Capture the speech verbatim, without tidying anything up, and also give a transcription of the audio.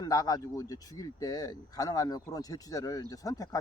나가지고 이제 죽일 때 가능하면 그런 제초제를 이제 선택하.